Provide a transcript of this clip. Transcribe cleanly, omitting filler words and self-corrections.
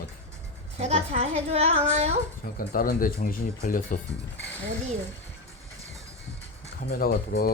제가 잘 해줘야 하나요? 잠깐 다른 데 정신이 팔렸었습니다. 어디요? 카메라가 돌아가.